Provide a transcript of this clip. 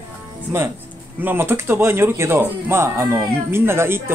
まあ、まあまあ時と場合によるけど、まあみんながいいって。